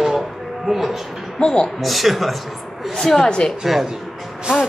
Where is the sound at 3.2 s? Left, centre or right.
Centre.